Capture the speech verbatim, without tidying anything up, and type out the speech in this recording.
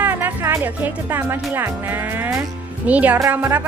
นะคะ เดี๋ยวเค้กจะตามมาทีหลังนะ นี่เดี๋ยวเรามารับ